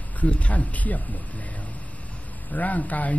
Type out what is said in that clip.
คือท่านเทียบหมดแล้ว ร่างกาย